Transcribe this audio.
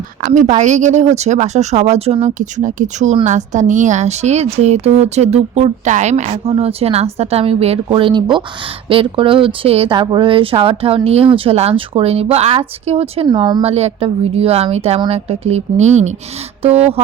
আমি বাইরে গেলে হচ্ছে বাসার সবার জন্য কিছু না কিছু নাস্তা নিয়ে আসি। যেহেতু হচ্ছে দুপুর টাইম, এখন হচ্ছে নাস্তাটা আমি বের করে নিব। বের করে হচ্ছে তারপরে শাওয়ার টাওয়ার নিয়ে হচ্ছে লাঞ্চ করে নিব। আজকে হচ্ছে নর্মালি একটা ভিডিও, আমি তেমন একটা ক্লিপ নিইনি তো।